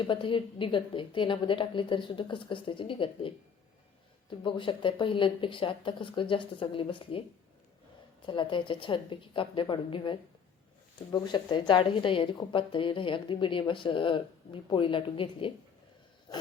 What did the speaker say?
अजिबातही निघत नाही. तेलामध्ये टाकली तरीसुद्धा खसखस त्याची निघत नाही. तुम्ही बघू शकताय, पहिल्यांपेक्षा आत्ता खसखस जास्त चांगली बसली आहे. चला, आता ह्याच्यात छानपैकी कापण्या पाडून घेऊयात. तुम्ही बघू शकताय, जाडही नाही आणि खूप पातळही नाही, अगदी मीडियम असं मी पोळी लाटून घेतली.